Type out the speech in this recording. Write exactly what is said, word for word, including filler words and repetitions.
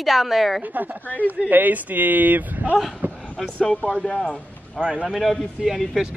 Down there. This is crazy. Hey, Steve. Oh, I'm so far down. All right, let me know if you see any fish.